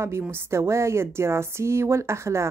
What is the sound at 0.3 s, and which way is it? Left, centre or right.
Speech, right.